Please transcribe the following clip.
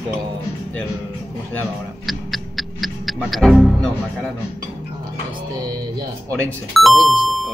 Del, ¿cómo se llama ahora? Macará. No, Macará no. Ah, ya. Orense. Orense.